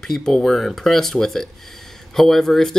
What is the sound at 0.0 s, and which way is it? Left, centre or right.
Speech, centre.